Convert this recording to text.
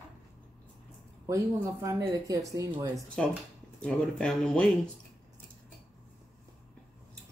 Well, you weren't gonna find that at KFC anyways. So I would have found them wings.